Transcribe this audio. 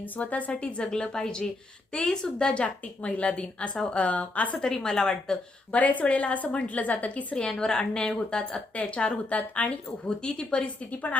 स्वतःसाठी जगलं पाहिजे, ते सुद्धा जागतिक महिला दिन असं तरी मला वाटतं. बऱ्याच वेळेला असं म्हटलं जातं की स्त्रियांवर अन्याय होतात, अत्याचार होतात आणि होती ती परिस्थिती, पण.